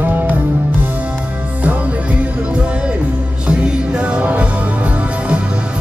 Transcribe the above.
Something in the way she knows.